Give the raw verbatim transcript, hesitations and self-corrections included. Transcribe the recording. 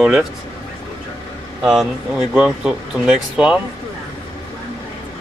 Left, and we're going to, to next one.